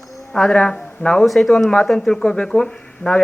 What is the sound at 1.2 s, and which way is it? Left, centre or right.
Speech, centre.